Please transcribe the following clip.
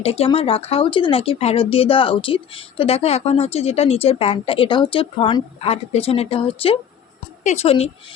এটা কি আমার রাখা উচিত নাকি ফেরত দিয়ে দেওয়া উচিত? তো দেখো এখন হচ্ছে যেটা নিচের প্যান্টটা, এটা হচ্ছে ফ্রন্ট আর পেছনেরটা হচ্ছে পেছনই।